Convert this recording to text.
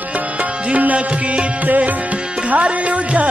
जिन्हां कीते घर।